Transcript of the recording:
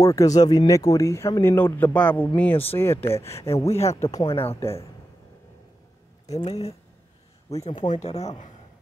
Workers of iniquity. How many know that the Bible men said that? And we have to point out that. Amen. We can point that out.